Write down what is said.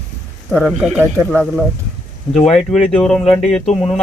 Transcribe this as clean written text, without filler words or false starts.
Current का काय तर लागला होता. म्हणजे वाईट वेळी देवराम लांडे येतो म्हणून.